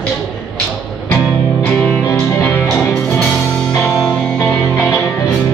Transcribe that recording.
(no speech)